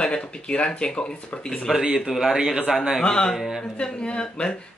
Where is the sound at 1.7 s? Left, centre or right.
Centre.